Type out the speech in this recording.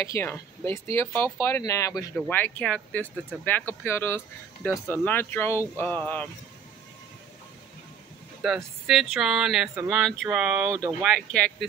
Here, they still $4.49, which is the white cactus, the tobacco petals, the cilantro, the citron and cilantro, the white cactus.